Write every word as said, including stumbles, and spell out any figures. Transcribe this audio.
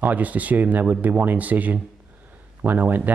I just assumed there would be one incision when I went down.